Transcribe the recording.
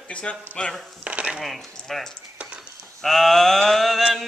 Guess not. Whatever. Big wound. Whatever. Then.